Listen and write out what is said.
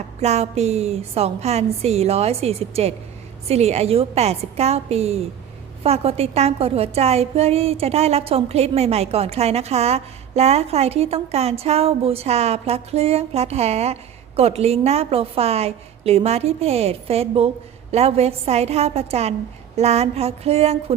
ราวปี 2447 สิริอายุ 89 ปี ฝากกดติดตามกดหัวใจเพื่อที่จะได้รับชมคลิปใหม่ๆก่อนใครนะคะ และใครที่ต้องการเช่าบูชาพระเครื่องพระแท้ กดลิงก์หน้าโปรไฟล์ หรือมาที่เพจ Facebook และเว็บไซต์ท่าพระจันทร์ร้านพระเครื่องคุณ